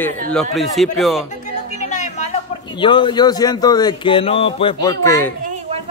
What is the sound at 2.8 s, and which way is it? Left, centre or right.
Speech, centre.